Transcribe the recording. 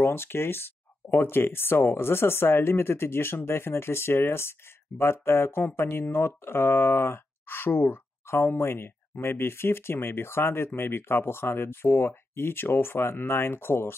Bronze case. Okay, so this is a limited edition, definitely series, but company not sure how many. Maybe 50, maybe 100, maybe couple hundred for each of 9 colors.